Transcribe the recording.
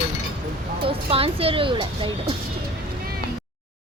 So sponsor ಇವಳೆ raid.